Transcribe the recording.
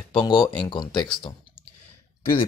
Les pongo en contexto. PewDiePie.